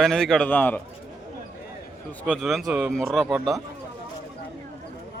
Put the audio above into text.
8కి కడుతున్నారు. చూసుకోవచ్చు ఫ్రెండ్స్, ముర్రా పడ్డా.